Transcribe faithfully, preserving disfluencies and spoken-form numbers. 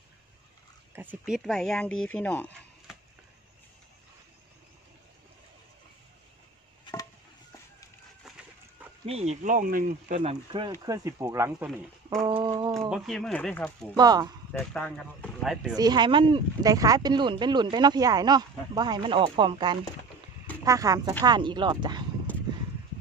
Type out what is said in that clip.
ก็สิปิดไว้อย่างดีพี่น้อง มีอีกโล่งหนึ่งตัวนั้นคือคือสิปลูกหลังตัวนี้ โอ้ บ่กี่มื้อได้ครับปลูก บ่ แตกต่างกันหลายเติบ สีให้มันได้ขายเป็นหลุ่นเป็นหลุ่นไปเนาะพี่ใหญ่เนาะบ่ให้มันออกพร้อมกัน ผ้าขามสะพานอีกรอบจ้ะ